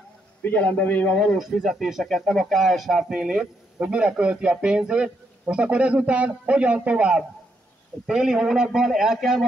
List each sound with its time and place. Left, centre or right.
0.4 s a man's voice: left
1.4 s speech: centre
3.1 s speech: centre